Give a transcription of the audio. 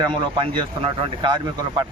పరిశ్రమలో పనిచేస్తున్నటువంటి కార్మికుల పట్ల.